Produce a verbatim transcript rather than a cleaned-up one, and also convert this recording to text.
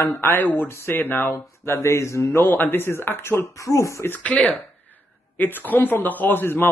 And I would say now that there is no, and this is actual proof, it's clear. It's come from the horse's mouth.